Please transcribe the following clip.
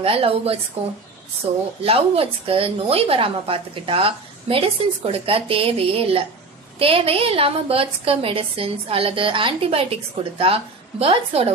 Love பேர்ட்ஸ்க்கும். So love பேர்ட்ஸ்க்கு நோய் வராம பாத்துக்கிட்டா medicines கொடுக்க தேவையே இல்லை. தேவையே இல்லாம பேர்ட்ஸ்க்கு மெடிசின்ஸ் அல்லது ஆன்டிபயோட்டிக்ஸ் கொடுத்தா பேர்ட்ஸோட